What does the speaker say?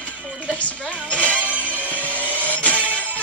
For the next round.